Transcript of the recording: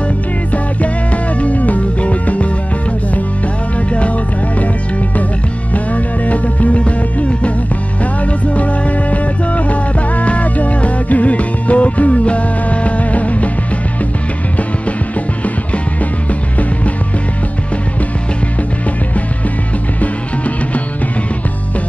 じ叫ぶ。僕はただあなたを探して離れたくなくて、あの空へと羽ばたく。僕は。